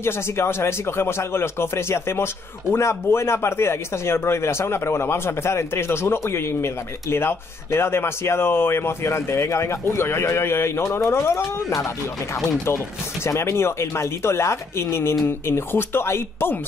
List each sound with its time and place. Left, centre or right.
0.0 s speech: left